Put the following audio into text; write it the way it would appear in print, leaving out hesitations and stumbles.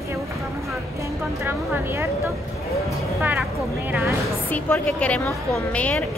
¿Qué buscamos? ¿Qué encontramos abierto para comer algo? Sí, porque queremos comer.